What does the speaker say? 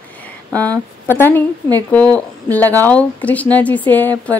पता नहीं, मेरे को लगाव कृष्णा जी से है, पर।